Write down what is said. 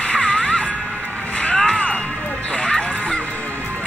What the actual hell is that?